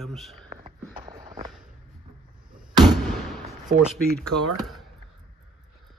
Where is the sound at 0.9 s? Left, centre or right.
Centre.